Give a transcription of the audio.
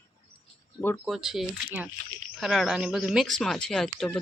બુડકો છે અહીંયા, ફરાળા ને બધું મિક્સમાં છે આજ તો.